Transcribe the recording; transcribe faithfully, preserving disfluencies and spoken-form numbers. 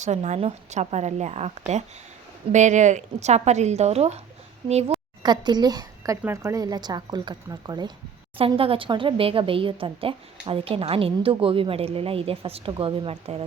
So ನಾನು ಚಾಪರಲ್ಲೇ ಹಾಕಿದೆ. ಬೇರೆ ಚಾಪರ್ ಇಲ್ಲದವರು ನೀವು ಕತ್ತಿಲಿ ಕಟ್ ಮಾಡ್ಕೊಳ್ಳಿ, ಇಲ್ಲ ಚಾಕುಲಿ ಕಟ್ ಮಾಡ್ಕೊಳ್ಳಿ. ಸಣ್ಣದಾಗಿ ಹಚ್ಕೊಂಡ್ರೆ ಬೇಗ ಬೇಯುತ್ತಂತೆ. ಅದಕ್ಕೆ ನಾನು ಎಂದೂ ಗೋಬಿ ಮಾಡಿರಲಿಲ್ಲ, ಇದೇ ಫಸ್ಟು ಗೋಬಿ ಮಾಡ್ತಾಯಿರೋದು.